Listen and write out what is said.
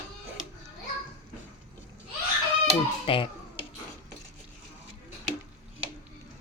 อุ้ย แตก